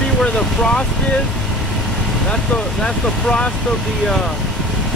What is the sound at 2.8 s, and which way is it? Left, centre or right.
Speech, centre.